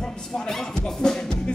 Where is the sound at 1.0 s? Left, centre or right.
Centre.